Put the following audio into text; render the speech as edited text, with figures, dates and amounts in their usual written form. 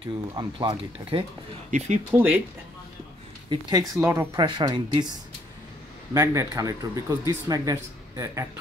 To unplug it, okay? If you pull it, it takes a lot of pressure in this magnet connector because this magnets at